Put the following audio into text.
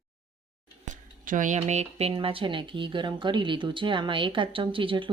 જો અહીંયા મેં એક પેનમાં છે ને ઘી ગરમ કરી લીધું છે. આમાં એકાદ ચમચી જેટલું.